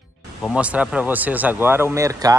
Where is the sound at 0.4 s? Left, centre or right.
Centre.